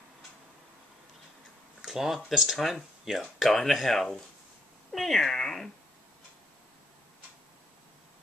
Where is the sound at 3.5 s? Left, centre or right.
Centre.